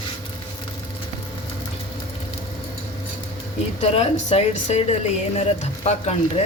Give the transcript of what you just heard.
ಈ ಥರ ಸೈಡಲ್ಲಿ ಏನಾರ ದಪ್ಪ ಕಂಡ್ರೆ.